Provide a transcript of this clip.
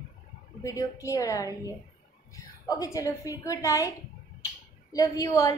Video clear आ रही है। Okay चलो फिर, good night, love you all.